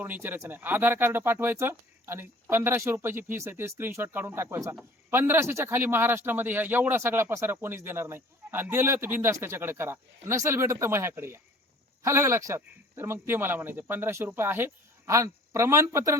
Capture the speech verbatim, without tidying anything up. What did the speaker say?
विचारायचं नाही. आधार कार्ड पाठवायचं आणि पंधराशे रुपयाची फीस आहे, ते स्क्रीनशॉट काढून टाकवायचा. पंधराशेच्या खाली महाराष्ट्रामध्ये ह्या एवढा सगळा पसारा कोणीच देणार नाही. आणि दिलं तर बिंदास त्याच्याकडे करा, नसेल भेटत तर माझ्याकडे या. आलं का लक्षात? तर मग ते मला म्हणायचे पंधराशे रुपये आहे आणि प्रमाणपत्र.